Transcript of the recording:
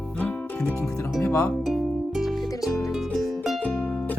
응? 그 느낌 그대로 한번 해봐. 그대로 잠들게 생겼어.